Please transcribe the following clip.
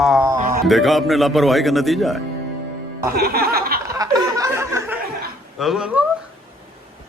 देखा आपने लापरवाही का नतीजा है। बघू बघू.